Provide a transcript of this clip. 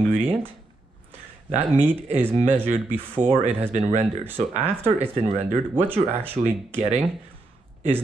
Ingredient. That meat is measured before it has been rendered. So after it's been rendered, what you're actually getting is